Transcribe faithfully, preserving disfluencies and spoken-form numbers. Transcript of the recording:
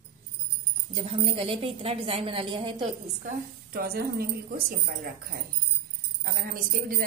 जब हमने गले पे इतना डिजाइन बना लिया है तो इसका ट्राउजर हमने बिल्कुल सिंपल रखा है। अगर हम इस पे भी डिजाइन।